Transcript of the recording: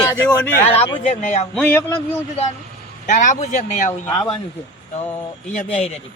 જેવો નહીં. તાર આબુ છે કે નહીં આવું? હું એકલો પીવું છું દારૂ. તાર આબુ છે કે નહીં આવું અહીંયા? આવવાનું છે. તો અહીંયા બેહી રહેજે.